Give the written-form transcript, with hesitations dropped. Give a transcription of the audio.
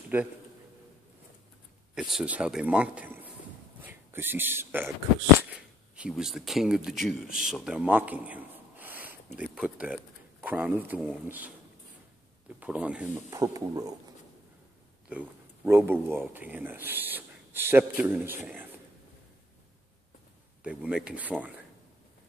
Yesterday? It says how they mocked him because he was the king of the Jews, so they're mocking him. They put that crown of thorns, they put on him a purple robe, the robe of royalty, and a scepter in his hand. They were making fun.